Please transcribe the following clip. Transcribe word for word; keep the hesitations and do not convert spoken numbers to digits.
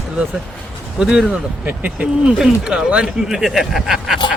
എൽദോസേ, കൊതി വരുന്നുണ്ടോ? കള്ളൻ.